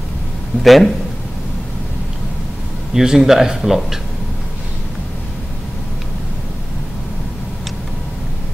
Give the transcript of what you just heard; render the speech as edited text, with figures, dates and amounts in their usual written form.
Then using the fplot.